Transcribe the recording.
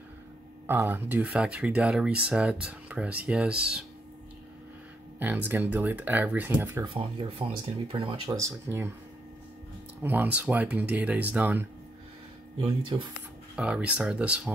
Do factory data reset, press yes, and it's gonna delete everything of your phone. Your phone is gonna be pretty much less like new. Once wiping data is done, you'll need to restart this phone.